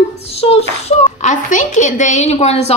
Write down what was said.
So sorry. I think the unicorn is